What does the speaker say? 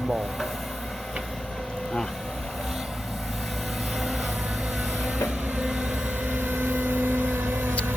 บ่อ